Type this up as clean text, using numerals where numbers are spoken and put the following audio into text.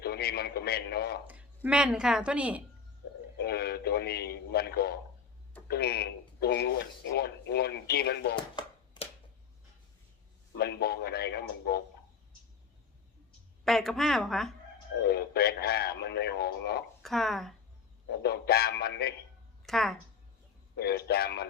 ตัวนี้มันก็แม่นเนาะ แม่นค่ะ ตัวนี้ เออ ตัวนี้มันก็ตึงงวดกี้มันบอกอะไรครับ มันบอก 8 กับ 5 เหรอคะ เออ 85 มันไม่ออกเนาะ ค่ะ เราต้องตามมันดิ ค่ะ เออ ตามมัน